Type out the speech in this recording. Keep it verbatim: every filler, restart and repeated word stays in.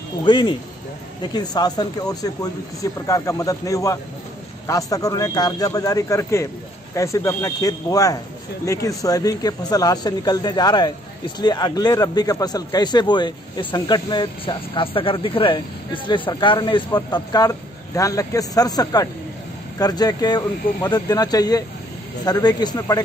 उगी नहीं, लेकिन शासन की ओर से कोई भी किसी प्रकार का मदद नहीं हुआ। काश्तकारों ने कर्जा बाजारी करके कैसे भी अपना खेत बोआ है, लेकिन सोयाबीन के फसल हाथ से निकलने जा रहा है, इसलिए अगले रबी के फसल कैसे बोए, ये संकट में काश्तकार दिख रहे हैं। इसलिए सरकार ने इस पर तत्काल ध्यान रख के सरसकट कर्जे के उनको मदद देना चाहिए। सर्वे की इसमें पड़े।